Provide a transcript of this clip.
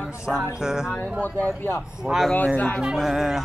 سمت خود میدون.